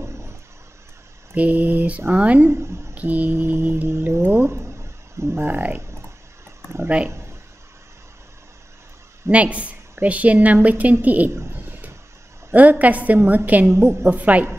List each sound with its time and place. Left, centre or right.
0.0 s a sound: right
1.3 s a woman's voice: right
2.5 s a woman's voice: right
2.9 s mantra: right
4.1 s speech: right
7.1 s a sound: right
9.3 s a woman's voice: right
11.2 s speech: right
11.5 s a sound: right
12.5 s a woman's voice: right
13.7 s a woman's voice: right
14.1 s a woman's voice: right